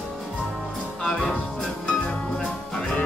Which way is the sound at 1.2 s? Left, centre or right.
Left.